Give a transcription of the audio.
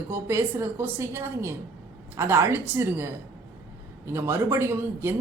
பேசுறதுக்கோ செய்யாதீங்க. அதை அழிச்சிருங்க. நீங்க மறுபடியும்.